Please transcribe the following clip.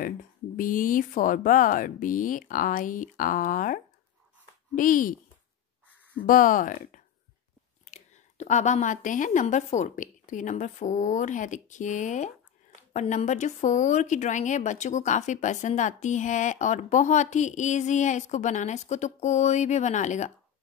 B for bird, B I R D, bird. तो अब हम आते हैं नंबर 4 पे। तो ये नंबर 4 है, देखिए। और नंबर जो 4 की ड्राइंग है बच्चों को काफ़ी पसंद आती है और बहुत ही इजी है इसको बनाना। इसको तो कोई भी बना लेगा।